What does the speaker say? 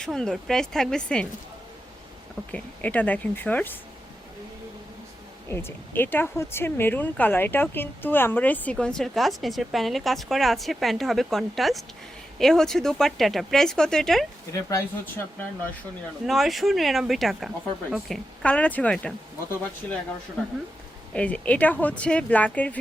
সুন্দর, প্রাইস থাকবে সেম। ওকে, এটা দেখেন শর্টস, এই যে এটা হচ্ছে মেরুন কালার, এটাও কিন্তু এমব্রয়ডারি সিকোয়েন্সের কাজ, নিচের প্যানেলে কাজ করা আছে, প্যান্টটা হবে কন্ট্রাস্ট। এ হচ্ছে দোপাট্টাটা। প্রাইস কত এটার? এটার প্রাইস হচ্ছে আপনার 999। 999 টাকা। Offer price. ওকে, কালার আছে কয়টা? গতবার ছিল 1100 টাকা। এই যে এটা হচ্ছে ব্ল্যাকের।